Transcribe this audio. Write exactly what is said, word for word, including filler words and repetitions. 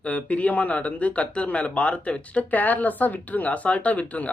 பிரியமா நடந்து கர்த்தர் மேல பாரத்தை வச்சுட்டு கேர்லெஸ்ஸா விட்டுருங்க, அசால்ட்டா விட்டுருங்க.